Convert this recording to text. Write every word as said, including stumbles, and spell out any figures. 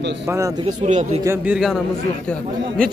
Balandiga so'rayapti ekan, berganimiz yo'q deyapti. Necha?